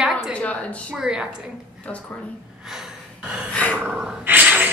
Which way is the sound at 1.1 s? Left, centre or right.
Centre.